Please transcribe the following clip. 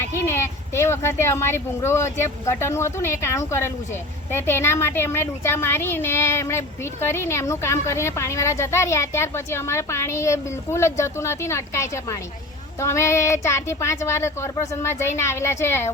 નાખીને તે વખતે અમારી ભૂંગળો જે ગટરનું હતું ને એ કાણું કરેલું છે, તેના માટે એમણે ડૂચા મારીને એમણે ફીટ કરીને એમનું કામ કરીને પાણીવાળા જતા રહ્યા. ત્યાર પછી અમારે પાણી એ બિલકુલ જ જતું નથી ને અટકાય છે પાણી. તો અમે 4થી 5 વાર કોર્પોરેશનમાં જઈને આવેલા છે.